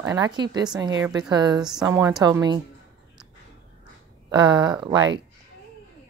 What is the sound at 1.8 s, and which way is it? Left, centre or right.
Speech, centre.